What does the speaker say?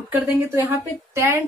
कर देंगे तो यहाँ पे tan।